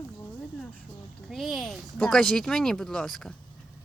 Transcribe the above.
Видно, що тут. Клей. Покажіть мені, будь ласка.